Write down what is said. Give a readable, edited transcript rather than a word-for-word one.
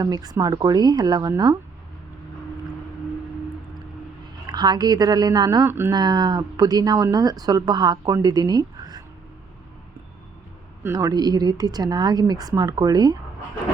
Mix ಮಾಡ್ಕೊಳ್ಳಿ ಎಲ್ಲವನ್ನು. ಹಾಗೆ ಇದರಲ್ಲಿ ನಾನು ಪುದೀನವನ್ನು ಸ್ವಲ್ಪ ಹಾಕ್ಕೊಂಡಿದ್ದೀನಿ ನೋಡಿ. ಈ ರೀತಿ ಚೆನ್ನಾಗಿ ಮಿಕ್ಸ್ ಮಾಡ್ಕೊಳ್ಳಿ.